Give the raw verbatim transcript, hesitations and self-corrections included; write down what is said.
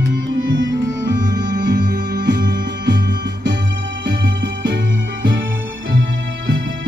(no speech)